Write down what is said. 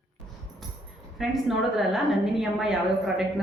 Friends, ನೋಡಿದ್ರಲ್ಲ ನಂದಿನಿ ಅಮ್ಮ ಯಾವ್ಯಾವ ಪ್ರಾಡಕ್ಟ್ನ.